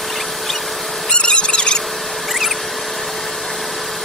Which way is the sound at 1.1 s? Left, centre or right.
Left.